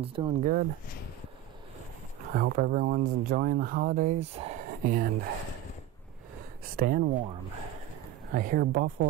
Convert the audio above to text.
Doing good. I hope everyone's enjoying the holidays and staying warm. I hear Buffalo.